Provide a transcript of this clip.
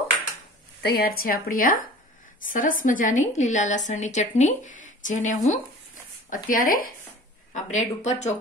તૈયાર છે આપણી આ સરસ મજાની લીલા લસણની ચટણી, જેને હું અત્યારે આ બ્રેડ ઉપર.